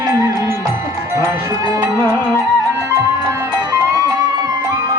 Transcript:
আসবো না।